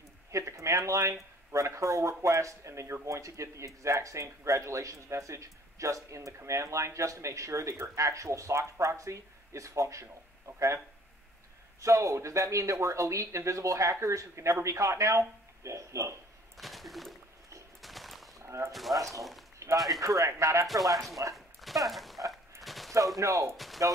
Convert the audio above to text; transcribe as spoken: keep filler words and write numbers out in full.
Hit the command line, run a curl request, and then you're going to get the exact same congratulations message just in the command line, just to make sure that your actual SOCKS proxy is functional, okay? So does that mean that we're elite invisible hackers who can never be caught now? Yes, no. Not after last month. Not correct, not after last month. So no, no.